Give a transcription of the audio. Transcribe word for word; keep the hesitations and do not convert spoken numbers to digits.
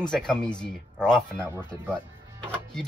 Things that come easy are often not worth it, but you